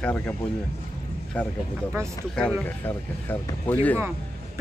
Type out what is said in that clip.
Χάρηκα πολύ. Χάρηκα που τα πούμε. Χάρηκα, χάρηκα, χάρηκα πολύ. Κι εγώ.